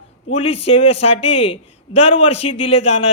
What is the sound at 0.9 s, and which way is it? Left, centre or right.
Speech, left.